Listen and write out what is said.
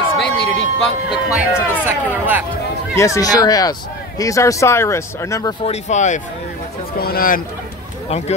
Mainly to debunk the claims of the secular left. Yes, he sure has. He's our Cyrus, our number 45. What's going on? I'm good.